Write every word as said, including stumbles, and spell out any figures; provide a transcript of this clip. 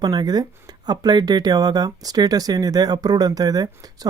Open ಆಗಿದೆ. Apply date ಯಾವಾಗ, status ಏನಿದೆ, ಅಪ್ರೂವ್ಡ್ ಅಂತ ಇದೆ. ಸೊ.